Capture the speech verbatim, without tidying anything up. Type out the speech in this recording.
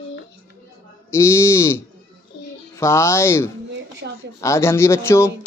E five. आज ध्यान दीजिए बच्चों।